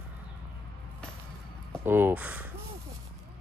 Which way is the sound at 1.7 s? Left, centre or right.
Centre.